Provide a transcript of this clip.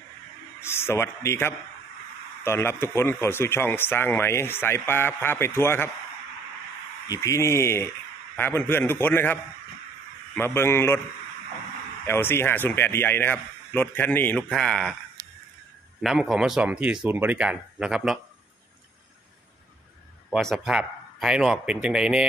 สวัสดีครับ ต้อนรับทุกคนเข้าสู่ช่องสร้างไหมสายปลาพาไปทัวร์ครับ EP นี้พาเพื่อนๆทุกคนนะครับ มาเบิ่งรถ LC 508 DI นะครับ รถคันนี้ลูกค้านำเข้ามาซ่อมที่ศูนย์บริการนะครับเนาะ ว่าสภาพภายนอกเป็นจังใดแน่